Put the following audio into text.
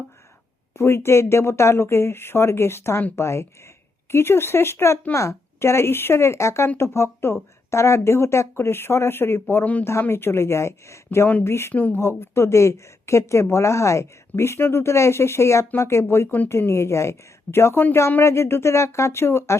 পুরীতে দেবতা লোকে স্বর্গে স্থান পায়। কিছু শ্রেষ্ঠ আত্মা যারা ঈশ্বরের একান্ত ভক্ত, তারা দেহত্যাগ করে সরাসরি পরমধামে চলে যায়। যেমন বিষ্ণু ভক্তদের ক্ষেত্রে বলা হয়, বিষ্ণুদূতেরা এসে সেই আত্মাকে বৈকুণ্ঠে নিয়ে যায়। যখন যমরাজের দূতেরা কাছেও।